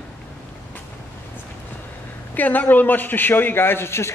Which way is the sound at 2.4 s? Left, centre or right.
Left.